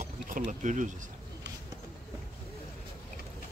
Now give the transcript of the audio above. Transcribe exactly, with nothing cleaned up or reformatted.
يدخل la pelouse.